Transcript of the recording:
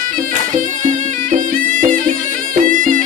(no speech)